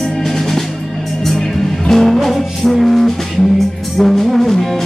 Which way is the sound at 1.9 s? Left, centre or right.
Centre.